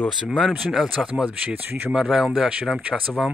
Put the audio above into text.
Olsun. Mənim üçün əl çatmaz bir şeydir. Çünki mən rayonda yaşayıram, kasıbam.